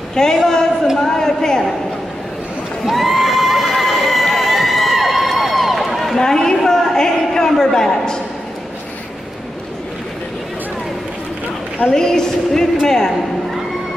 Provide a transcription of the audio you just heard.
Kayla Zamaya Cannon. Nahifa A. Cumberbatch. Elise Ukman.